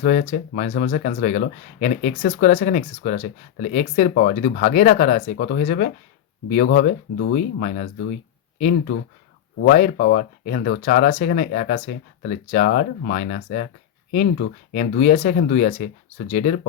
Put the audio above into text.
হয়ে যাচ্ছে, মাইনাস মাইনাসে ক্যান্সেল হয়ে গেল। এখানে এক্স স্কোয়ার আছে, এখানে এক্স স্কোয়ার আছে। তাহলে এক্সের পাওয়ার যদি ভাগের আকার আছে, কত হয়ে যাবে? বিয়োগ হবে, 2 মাইনাস 2 ইন্টু ওয়াইয়ের পাওয়ার, এখানে দেখো 4 আছে, এখানে 1 আছে, তাহলে 4 মাইনাস 1 ইন্টু এখানে 2 আছে, এখানে 2 আছে, সো জেডের।